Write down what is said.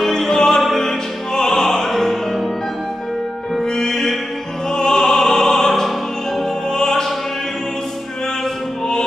Я печалью и плачу вашею слезою.